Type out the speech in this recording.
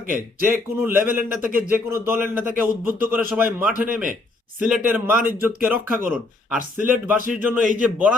যে কোনো লেভেলের নেতাকে, যে কোনো দলের নেতাকে উদ্বুদ্ধ করে সবাই মাঠে নেমে সিলেটের মান ইজ্জতকে রক্ষা করুন। আর সিলেটবাসীর জন্য এই যে।